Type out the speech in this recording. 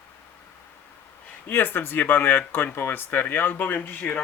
Jestem zjebany jak koń po westernie, albowiem dzisiaj rano.